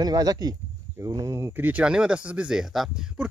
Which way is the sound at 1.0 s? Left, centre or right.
Right.